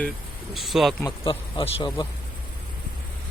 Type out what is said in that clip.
Su akmakta aşağıda.